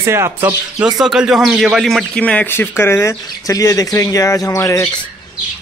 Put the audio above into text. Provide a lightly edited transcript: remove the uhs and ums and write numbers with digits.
कैसे आप सब दोस्तों, कल जो हम ये वाली मटकी में एग शिफ्ट कर रहे थे, चलिए देख लेंगे आज हमारे एग्स।